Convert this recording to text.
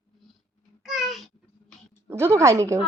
জুতো খায়নি কেউ।